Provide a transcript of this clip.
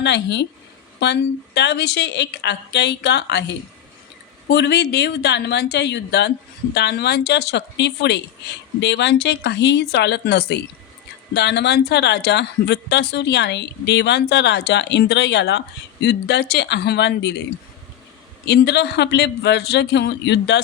नाही, पण त्याविषयी एक आख्यायिका आहे. पूर्वी देव-दानवांच्या युद्धात दानवांच्या शक्तीपुढे देवांचे काहीही चालत नसे. दानवांचा राजा वृत्रासुर याने देवांचा राजा इंद्र याला युद्धाचे आव्हान दिले. इंद्र आपले वज्र घेऊन युद्धास.